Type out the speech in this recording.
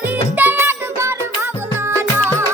একবার ভাবলা না।